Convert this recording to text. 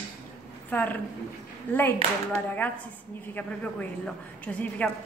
Far leggerlo ai ragazzi significa proprio quello, cioè significa